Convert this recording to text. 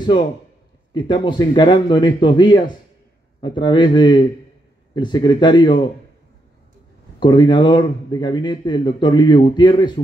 Eso que estamos encarando en estos días a través de el secretario coordinador de gabinete, el doctor Livio Gutiérrez.